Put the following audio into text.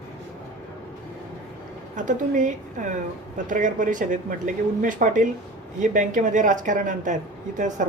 आता तुम्ही पत्रकार परिषदेत म्हटले की उन्मेष पाटील हे बँकेमध्ये राजकारण आणतायत, इथं सर्व.